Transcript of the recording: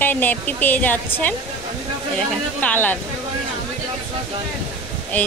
Nappy পেয়ে যাচ্ছেন। দেখেন কালার, এই।